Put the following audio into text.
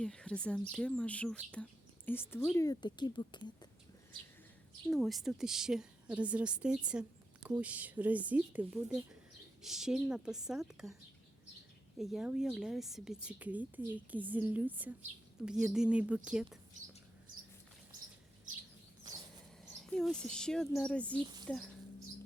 Хризантема жовта і створює такий букет. Ну, ось тут іще розростеться кущ розіти, буде щільна посадка. І я уявляю собі ці квіти, які зіллються в єдиний букет. І ось ще одна розітта.